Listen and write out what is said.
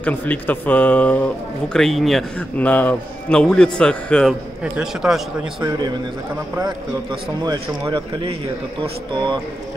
Конфликтов в Украине на улицах. Я считаю, что это не своевременный законопроект. И вот основное, о чем говорят коллеги, это то, что